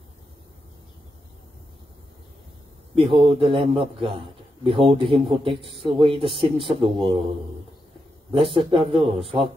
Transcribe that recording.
Behold the Lamb of God. Behold him who takes away the sins of the world. Blessed are those who are